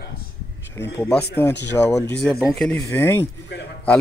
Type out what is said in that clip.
Já limpou bastante já. O óleo diesel é bom que ele vem.